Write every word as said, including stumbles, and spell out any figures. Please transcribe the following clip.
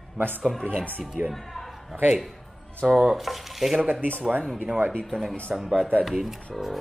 Mas comprehensive yun. Okay. So, take a look at this one. Yung ginawa dito ng isang bata din. So,